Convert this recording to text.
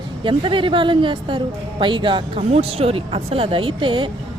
ఎంత వెరివాళ్ళని చేస్తారు? పైగా కమోడ్ స్టోరీ అసలు అదైతే.